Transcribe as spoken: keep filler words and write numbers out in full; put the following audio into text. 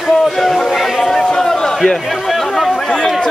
Yeah.